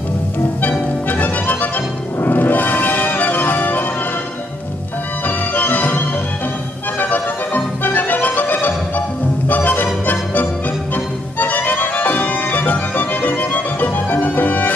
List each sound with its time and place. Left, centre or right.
0.6 s music: left
5.2 s music: left
11.3 s music: left